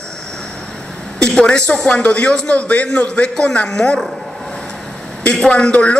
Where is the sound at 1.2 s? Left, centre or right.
Centre.